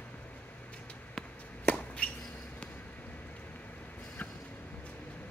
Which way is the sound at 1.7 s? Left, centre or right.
Centre.